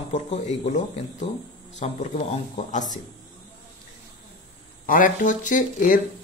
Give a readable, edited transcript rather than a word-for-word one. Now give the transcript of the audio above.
সম্পর্ক, এইগুলো কিন্তু সম্পর্ক এবং অঙ্ক আসে। আর একটা হচ্ছে এর।